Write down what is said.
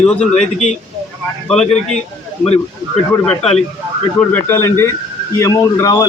ఈ రోజున రైతుకి తొలకరికి మరి పెట్టుబడి పెట్టాలి. పెట్టుబడి పెట్టాలంటే ఈ అమౌంట్ రావాలి.